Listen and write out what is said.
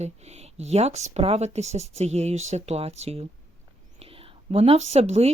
Як справитися з цією ситуацією. Вона все ближче.